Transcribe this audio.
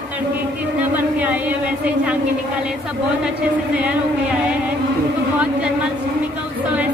लड़के कृष्णा बन के आए हैं, वैसे ही झांकी निकाले, सब बहुत अच्छे से तैयार होके आए हैं। तो बहुत जन्माष्टमी का उत्सव।